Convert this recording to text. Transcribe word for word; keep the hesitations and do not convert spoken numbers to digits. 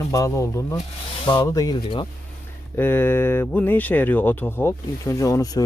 Bağlı olduğunda bağlı değil diyor. Ee, bu ne işe yarıyor auto hold? İlk önce onu söyleyeyim.